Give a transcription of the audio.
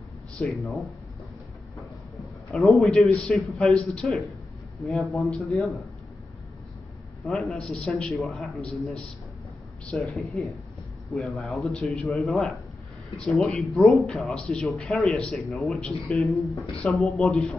signal, and all we do is superpose the two. We add one to the other. Right? And that's essentially what happens in this circuit here. We allow the two to overlap. So what you broadcast is your carrier signal, which has been somewhat modified.